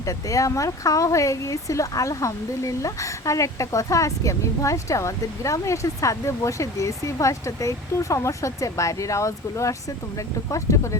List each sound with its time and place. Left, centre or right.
0.0 s speech: left